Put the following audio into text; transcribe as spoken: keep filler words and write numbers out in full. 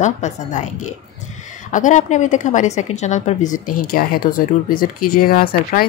पसंद आएंगे। अगर आपने अभी तक हमारे सेकंड चैनल पर विज़िट नहीं किया है तो ज़रूर विज़िट कीजिएगा। सरप्राइज।